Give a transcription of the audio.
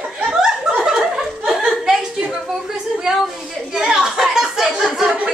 Next year before Christmas, we all need to get together and practice sessions.